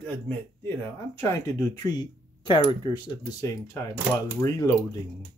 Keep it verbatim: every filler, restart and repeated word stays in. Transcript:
Admit, you know, I'm trying to do three characters at the same time while reloading.